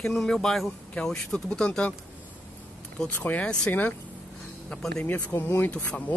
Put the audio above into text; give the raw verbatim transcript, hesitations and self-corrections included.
Aqui no meu bairro, que é o Instituto Butantan. Todos conhecem, né? Na pandemia ficou muito famoso.